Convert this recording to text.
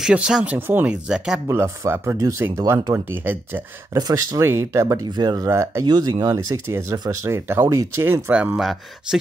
If your Samsung phone is capable of producing the 120 Hz refresh rate, but if you're using only 60 Hz refresh rate, how do you change from